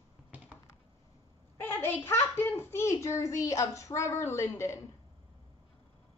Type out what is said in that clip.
And a Captain C jersey of Trevor Linden.